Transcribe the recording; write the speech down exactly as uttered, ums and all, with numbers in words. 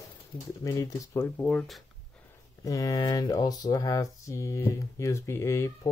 Mini display board, and also has the U S B A port.